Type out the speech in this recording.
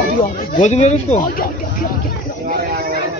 वो दूर उसको।